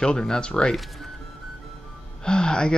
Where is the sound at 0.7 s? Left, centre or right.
Centre.